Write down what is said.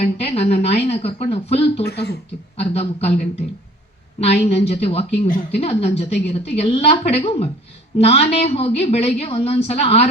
ಗಂಟೆ ನನ್ನ ನಾಯಿನ ಕರ್ಕೊಂಡು ನಾವು ಫುಲ್ ತೋಟ ಹೋಗ್ತೀವಿ. ಅರ್ಧ ಮುಕ್ಕಾಲು ಗಂಟೆಯಲ್ಲಿ ನಾಯಿ ನನ್ನ ಜೊತೆ ವಾಕಿಂಗ್ ಹೋಗ್ತೀನಿ, ಅದು ನನ್ನ ಜೊತೆಗಿರುತ್ತೆ ಎಲ್ಲ ಕಡೆಗೂ. ನಾನೇ ಹೋಗಿ ಬೆಳಗ್ಗೆ ಒಂದೊಂದು ಸಲ 6.